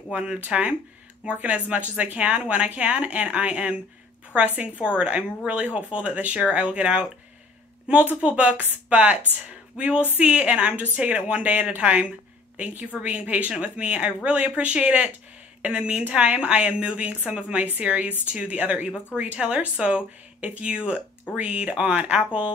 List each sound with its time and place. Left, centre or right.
0.1 s a woman's voice: right
8.2 s a woman's voice: right